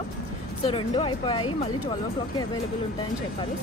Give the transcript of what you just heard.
So రెండు అయిపోయాయి, మళ్ళీ 12 o'clockకి అవైలబుల్ ఉంటాయని చెప్పారు.